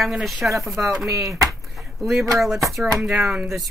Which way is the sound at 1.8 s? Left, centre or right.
Centre.